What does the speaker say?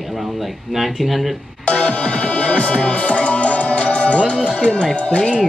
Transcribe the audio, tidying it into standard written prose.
Around like 1900. What was still my fame?